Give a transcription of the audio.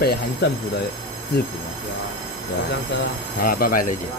北韩政府的制服啊。有啊，对。上车啊。好了，拜拜，雷姐。